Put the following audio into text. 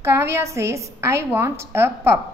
Kavya says, I want a pup.